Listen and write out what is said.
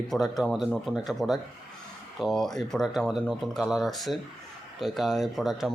এই প্রোডাক্টটা আমাদের নতুন একটা প্রোডাক্ট। তো এই প্রোডাক্টটা আমাদের নতুন কালার আসছে। তো এই প্রোডাক্টটা।